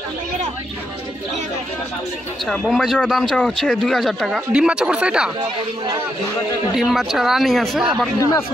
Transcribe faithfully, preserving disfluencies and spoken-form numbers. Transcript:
আচ্ছা, বোম্বাই জোড়ার দাম চাওয়া হচ্ছে দুই হাজার টাকা। ডিম বাচ্চা করছে এটা? ডিম বাচ্চা রানিং আছে, আবার ডিম আছে।